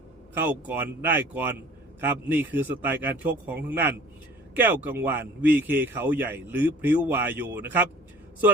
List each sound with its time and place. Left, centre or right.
0.3 s a man's voice: centre